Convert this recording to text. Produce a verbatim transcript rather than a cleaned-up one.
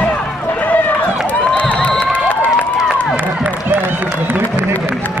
The halfback pass is complete to Higgins.